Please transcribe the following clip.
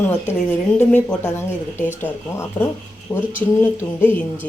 வத்தல், இது ரெண்டுமே போட்டால் தாங்க இதுக்கு டேஸ்ட்டாக இருக்கும். அப்புறம் ஒரு சின்ன துண்டு இஞ்சி.